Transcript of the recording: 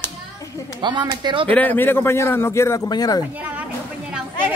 Vamos a meter otro. Mire, mire, compañera, no quiere la compañera. Compañera, agarre, compañera.